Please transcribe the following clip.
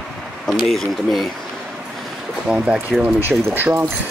Amazing to me. While I'm back here, let me show you the trunk.